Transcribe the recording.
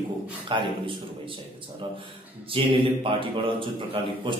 कार्य पनि सुरु भइसकेको छ र जीएनएलएफ पार्टीबाट जुन प्रकारले।